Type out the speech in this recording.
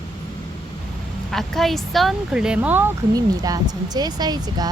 아카이선 글래머 금입니다. 전체 사이즈가.